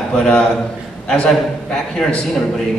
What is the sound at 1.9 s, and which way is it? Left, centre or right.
Speech, centre.